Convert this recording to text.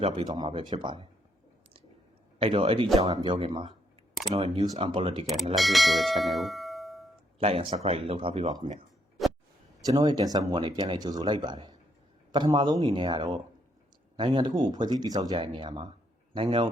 ပြပေးသွားမှာပဲဖြစ်ပါတယ်အဲ့တော့အဲ့ဒီအကြောင်းအရာမပြောခင်မှာကျွန်တော်ရဲ့ News and Political Analysis ဆိုတဲ့ channel ကို like and subscribe လုပ်ထားပေးပါခင်ဗျ။ကျွန်တော်ရဲ့တင်ဆက်မှုကနေပြန်လည်ကြိုဆိုလိုက်ပါတယ်ပထမဆုံးအနေနဲ့ကတော့နိုင်ငံတစ်ခုကိုဖွဲ့စည်းတည်ဆောက်ကြတဲ့နေရာမှာနိုင်ငံကို